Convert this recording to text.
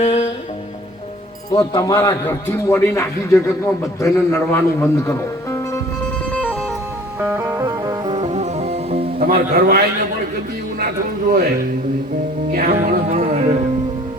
તો તમારા ઘરથી મોડીને આખી જગતમાં બધાને નડવાનું બંધ કરો. તમારા ઘરવાળીને પણ કદી એવું ના થવું જોઈએ કે આ મને નડ્યો.